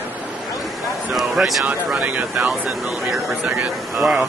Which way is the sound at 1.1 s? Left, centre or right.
Centre.